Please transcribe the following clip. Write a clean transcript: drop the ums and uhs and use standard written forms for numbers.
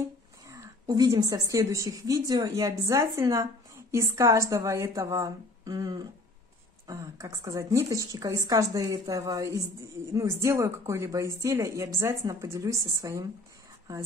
Увидимся в следующих видео. И обязательно из каждого этого, как сказать, ниточки, из каждого этого, ну, сделаю какое-либо изделие и обязательно поделюсь со своим.